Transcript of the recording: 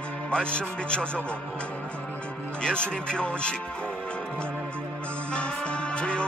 말씀 비춰서 보고 예수님 피로 씻고 주여.